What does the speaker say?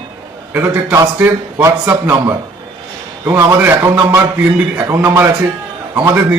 এটা হচ্ছে ট্রাস্টের হোয়াটসঅ্যাপ নাম্বার এবং আমাদের অ্যাকাউন্ট নাম্বার, পিএনবির অ্যাকাউন্ট নাম্বার আছে আমাদের।